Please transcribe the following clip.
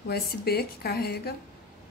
USB que carrega.